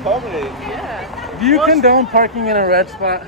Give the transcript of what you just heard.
Permanent. Yeah. Do you condone parking in a red spot?